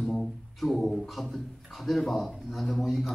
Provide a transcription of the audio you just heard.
もう今日勝てれば何でもいいか。